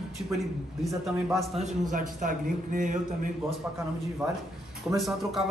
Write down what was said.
Tipo, ele brisa também bastante nos artistas gringos, que nem eu também gosto pra caramba de vários. Começamos a trocar.